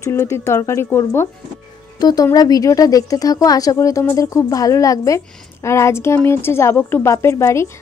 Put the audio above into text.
কচুরলতির তরকারি করব। তো তোমরা ভিডিওটা দেখতে থাকো, আশা করি তোমাদের খুব ভালো লাগবে। আর আজকে আমি হচ্ছে যাবো একটু বাপের বাড়ি।